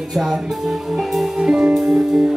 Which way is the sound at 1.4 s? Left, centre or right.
Centre.